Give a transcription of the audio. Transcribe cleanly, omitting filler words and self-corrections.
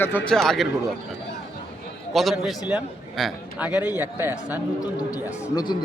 এটা হচ্ছে আগের গরু আপনার কত? বেছিলাম। হ্যাঁ। আগের এই একটা আছে আর নতুন দুটি আছে। নতুন।